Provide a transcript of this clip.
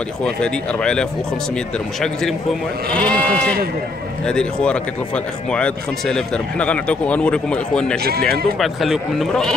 الاخوان في هذه 4500 درهم. وشحال قلت لي خويا معاذ؟ 5000 درهم. هذه الاخوان راه كيطلب فيها الأخ معاذ 5000 درهم. حنا غنعطيكم غنوريكم الاخوان النعجات اللي عندهم، بعد نخليكم النمرة.